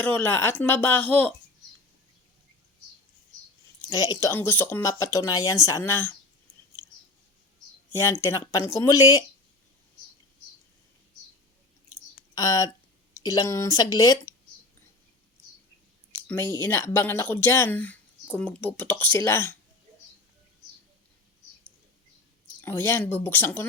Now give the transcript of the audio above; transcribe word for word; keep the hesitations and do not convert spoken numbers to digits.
Kaserola at mabaho. Kaya ito ang gusto kong mapatunayan sana. Yan, tinakpan ko muli. At ilang saglit, may inaabangan ako dyan kung magpuputok sila. O yan, bubuksan ko na.